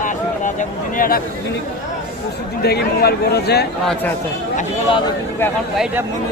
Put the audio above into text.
পরশু দিন থেকে মোবাইল করেছে। আচ্ছা আচ্ছা। আসি বলা কিন্তু এখন এইটা।